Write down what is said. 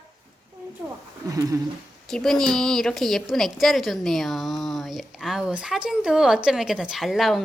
좋아. 기분이 이렇게 예쁜 액자를 줬네요. 아우, 사진도 어쩜 이렇게 다 잘 나온.